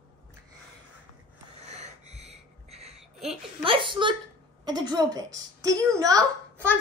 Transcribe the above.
Let's look at the drill bits. Did you know? Fun